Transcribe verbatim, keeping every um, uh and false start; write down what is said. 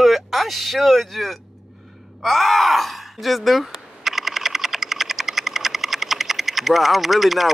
I should just ah just do. Bro, I'm really not.